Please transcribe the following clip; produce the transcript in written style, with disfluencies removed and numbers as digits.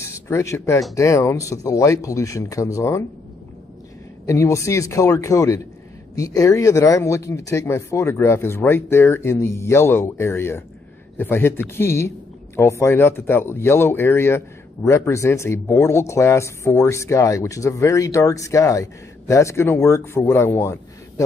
Stretch it back down so that the light pollution comes on, and you will see it's color coded. The area that I'm looking to take my photograph is right there in the yellow area. If I hit the key, I'll find out that that yellow area represents a Bortle class 4 sky, which is a very dark sky. That's going to work for what I want. Now,